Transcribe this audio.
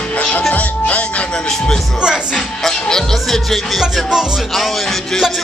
I ain't got nothing to spit, so. Pressy. Let's hear JB Cut your bullshit, man. I don't hear JB. Cut your